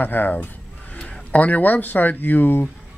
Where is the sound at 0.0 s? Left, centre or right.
Left.